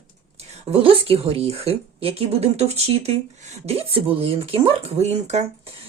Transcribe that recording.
Волоські горіхи, які будемо товчити, дві цибулинки, морквинка.